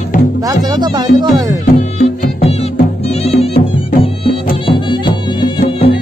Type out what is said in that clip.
Nak, chakal ta bai ko.